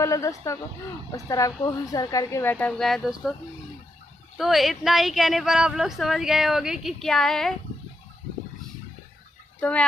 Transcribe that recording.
बोलो दोस्तों को, उस तरह को सर करके बैठा हुआ है दोस्तों। तो इतना ही कहने पर आप लोग समझ गए होंगे कि क्या है। तो मैं।